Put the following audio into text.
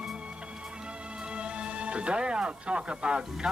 Today I'll talk about